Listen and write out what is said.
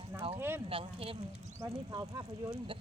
หนังเข้ม หนังเข้ม วันนี้เผาภาพยนตร์